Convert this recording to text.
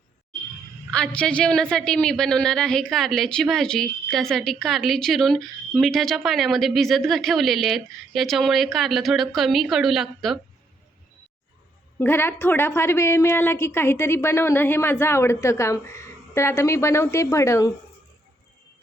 आजच्या जेवणासाठी मी बनवणार आहे कारल्याची भाजी. त्यासाठी कारली चिरून मिठाच्या पाण्यामध्ये भिजत ठेवलेले आहेत. याच्यामुळे कारलं थोडं कमी कडू लागतं. घरात थोडाफार वेळ मिळाला की काहीतरी बनवणं हे माझं आवडतं काम. तर आता मी बनवते भडंग.